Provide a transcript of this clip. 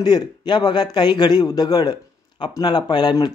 मंदिर या भागात काही घडीव दगड आपणाला पाहायला मिळतात.